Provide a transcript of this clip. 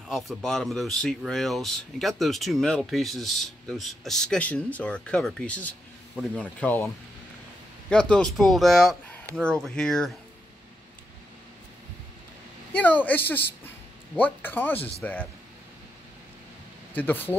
Off the bottom of those seat rails and got those two metal pieces, those escutcheons or cover pieces, whatever you want to call them. Got those pulled out. They're over here. You know, it's just, what causes that? Did the floor